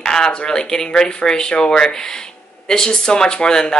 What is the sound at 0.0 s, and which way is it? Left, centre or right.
A woman's voice, centre.